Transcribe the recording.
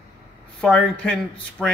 Firing pin spring.